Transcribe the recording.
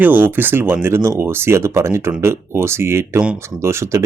ഓഫീസിൽ വന്നിരുന്നു. ഓസി അത് പറഞ്ഞിട്ടുണ്ട്. ഓസി ഏറ്റവും സന്തോഷത്തോടെ.